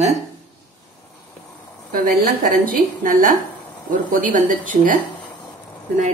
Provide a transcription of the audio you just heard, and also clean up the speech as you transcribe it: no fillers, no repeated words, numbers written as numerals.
இப்போ வெல்லம் கரைஞ்சி நல்லா ஒரு கொதி வந்துடுச்சுங்க. நான்